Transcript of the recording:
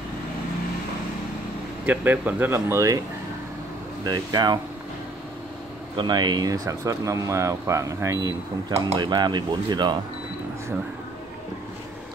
Chất bếp còn rất là mới, đời cao. Con này sản xuất năm khoảng 2013 14 gì đó.